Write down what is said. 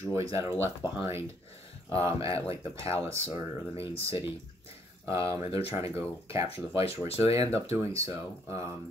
Droids that are left behind at like the palace or the main city. And they're trying to go capture the Viceroy. So they end up doing so.